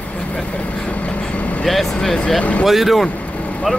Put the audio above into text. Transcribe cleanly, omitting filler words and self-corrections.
Yes, it is, yeah. What are you doing? What